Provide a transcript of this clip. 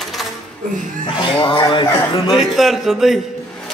Duy tarça duy.